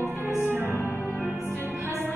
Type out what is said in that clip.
In the snow, stood puzzling.